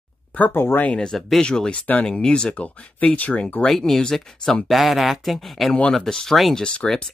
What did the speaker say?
Purple Rain is a visually stunning musical featuring great music, some bad acting, and one of the strangest scripts.